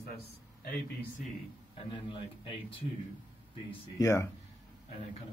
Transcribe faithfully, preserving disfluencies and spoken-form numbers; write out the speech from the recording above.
That's A B C and then like A two B C. Yeah. And then kind of.